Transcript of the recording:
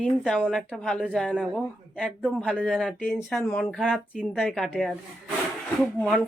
দিন তেমন একটা ভালো যায় না গো, একদম ভালো যায় না। টেনশান, মন খারাপ, চিন্তায় কাটে। আর খুব মন।